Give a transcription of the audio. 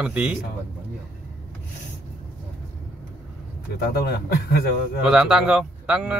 Một tí. Thử tăng tốc nào. Có dám tăng không? Tăng.